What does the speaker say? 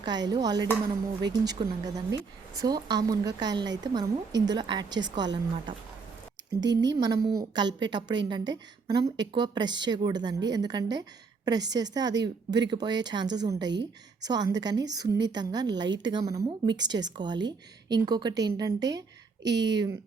కాయలు ఆల్రెడీ మనము వేగించుకున్నాం కదండి. సో ఆ మునగకాయలను అయితే మనము ఇందులో యాడ్ చేసుకోవాలన్నమాట. దీన్ని మనము కలిపేటప్పుడు ఏంటంటే మనం ఎక్కువ ప్రెస్ చేయకూడదండి, ఎందుకంటే ప్రెస్ చేస్తే అది విరిగిపోయే ఛాన్సెస్ ఉంటాయి. సో అందుకని సున్నితంగా లైట్గా మనము మిక్స్ చేసుకోవాలి. ఇంకొకటి ఏంటంటే ఈ